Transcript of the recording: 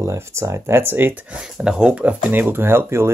Left side. That's it, and I hope I've been able to help you a little.